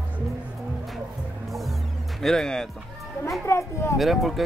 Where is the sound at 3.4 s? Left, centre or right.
Left.